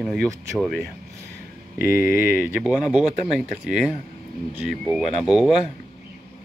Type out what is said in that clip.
No YouTube. E de boa na boa também, tá aqui. De boa na boa.